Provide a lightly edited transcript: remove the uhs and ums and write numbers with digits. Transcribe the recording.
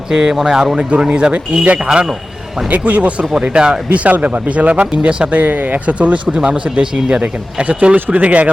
মনে হয় আরো অনেক দূরে নিয়ে যাবে। ইন্ডিয়াকে হারানো মানে 21 বছর পর, এটা বিশাল ব্যাপার, বিশাল ব্যাপার। ইন্ডিয়ার সাথে 140 কোটি মানুষের দেশ ইন্ডিয়া, দেখেন 140 কোটি থেকে 11।